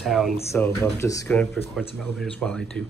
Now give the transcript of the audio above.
Town, so I'm just gonna record some elevators while I do.